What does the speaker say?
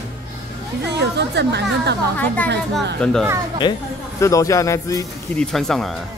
其实有时候正版跟盗版分不太出来。真的，哎，这楼下那只 Kitty 穿上来了。